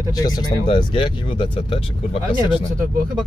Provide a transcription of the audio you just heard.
Czy to tam DSG, jakiś był DCT, czy kurwa klasyczny? A nie wiem, co to było, chyba.